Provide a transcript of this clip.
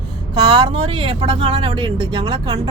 കാർന്നോര് ഏപ്പടം കാണാൻ അവിടെ ഉണ്ട്. ഞങ്ങളെ കണ്ട.